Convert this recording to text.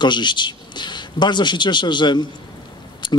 Korzyści. Bardzo się cieszę, że